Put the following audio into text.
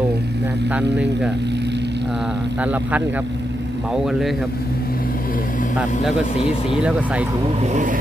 นะตันหนึ่งก็ ตันละ1,000ครับเหมากันเลยครับ ตัดแล้วก็สีแล้วก็ใส่ถุง